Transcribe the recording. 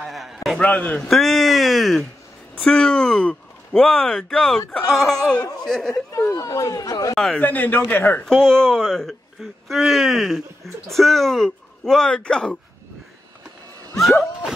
Brother. 3, 2, 1, go. Oh, shit. 5, Send in, don't get hurt. 4, 3, 2, 1, go.